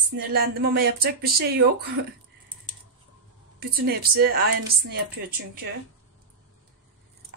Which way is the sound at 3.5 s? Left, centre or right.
Right.